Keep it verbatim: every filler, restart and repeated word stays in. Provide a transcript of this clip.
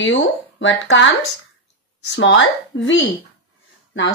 What comes? Small v. Now